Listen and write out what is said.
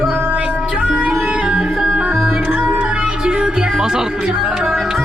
Pasar.